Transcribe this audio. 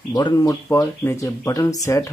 Button mode पर नीचे button set.